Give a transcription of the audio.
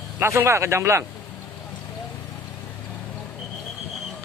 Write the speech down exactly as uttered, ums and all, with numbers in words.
Langsung Pak ke Jamblang.